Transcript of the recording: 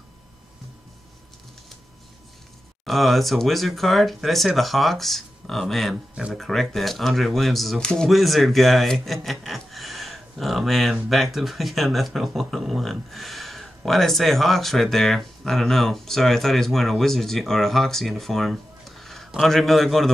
Oh, that's a Wizard card? Did I say the Hawks? Oh, man. I gotta correct that. Andre Williams is a Wizard guy. Oh, man. Back to another 1-1. Why did I say Hawks right there? I don't know. Sorry, I thought he was wearing a Wizards or a Hawks uniform. Andre Miller going to the